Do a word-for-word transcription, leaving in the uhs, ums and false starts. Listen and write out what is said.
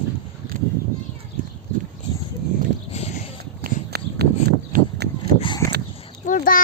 Burada.